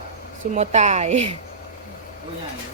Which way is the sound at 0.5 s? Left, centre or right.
Right.